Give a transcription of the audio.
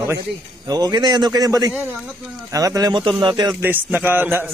Okay. Okay na yan, buddy. Ayan, angat na natin. Angat na lang yung motor natin at least.